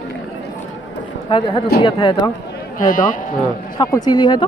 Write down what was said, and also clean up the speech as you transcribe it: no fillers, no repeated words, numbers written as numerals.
هذا الأبيض هذا شحال قلتي لي هذا؟